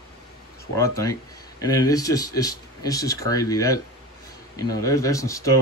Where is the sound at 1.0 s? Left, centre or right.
Centre.